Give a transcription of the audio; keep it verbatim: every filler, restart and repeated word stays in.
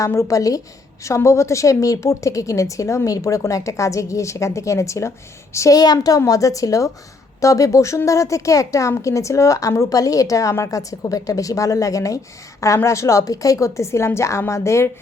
আমরুপালি, সম্ভবত সে মিরপুর থেকে কিনেছিল, মিরপুরে কোনো একটা কাজে গিয়ে সেখান থেকে এনেছিল। সেই আমটাও মজা ছিল। তবে বসুন্ধরা থেকে একটা আম কিনেছিল আমরুপালি, এটা আমার কাছে খুব একটা বেশি ভালো লাগে নাই। আর আমরা আসলে অপেক্ষাই করতেছিলাম যে আমাদের।